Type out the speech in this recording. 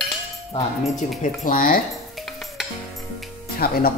បាទមានជាប្រភេទផ្លែឆាបអេណុក។